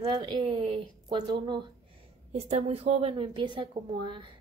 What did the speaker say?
Cuando uno está muy joven o empieza como a